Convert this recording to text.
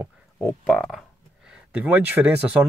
Opa! Teve uma diferença só.